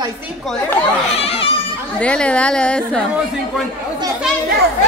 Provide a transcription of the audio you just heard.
Dele, dale eso.